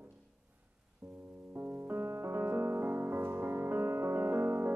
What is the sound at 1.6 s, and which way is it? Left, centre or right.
Music, right.